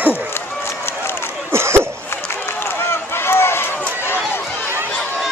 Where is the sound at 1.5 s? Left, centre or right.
Right.